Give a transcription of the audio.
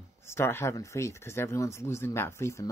Start having faith, because everyone's losing that faith in